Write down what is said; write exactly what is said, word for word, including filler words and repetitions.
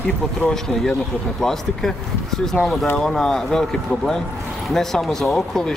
I potrošnje jednokratne plastike. Svi znamo da je ona veliki problem, ne samo za okoliš,